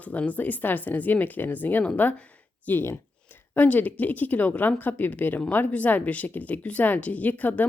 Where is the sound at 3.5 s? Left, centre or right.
Left.